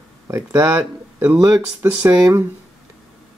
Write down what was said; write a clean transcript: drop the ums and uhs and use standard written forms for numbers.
Like that. It looks the same.